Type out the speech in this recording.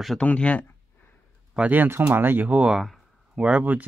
是冬天，把电充满了以后啊，玩不。